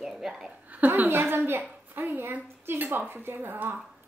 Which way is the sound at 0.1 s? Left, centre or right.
Centre.